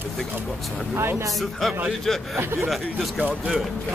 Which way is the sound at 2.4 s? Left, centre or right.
Right.